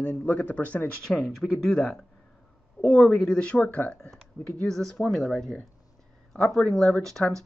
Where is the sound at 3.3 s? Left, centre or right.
Left.